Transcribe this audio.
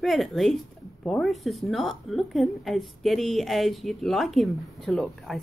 Spread at least. Boris is not looking as steady as you'd like him to look, I